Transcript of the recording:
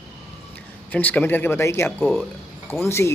friends, comment करके बताइए कि आपको कौन सी